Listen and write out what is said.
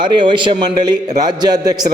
ಆರ್ಯ ವೈಶ್ಯ ಮಂಡಳಿ ರಾಜ್ಯಾಧ್ಯಕ್ಷರ.